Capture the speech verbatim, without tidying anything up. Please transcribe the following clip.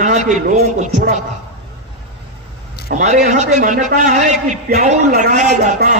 यहाँ के लोगों को छोड़ा था। हमारे यहाँ पे मान्यता है कि प्याऊ लगाया जाता।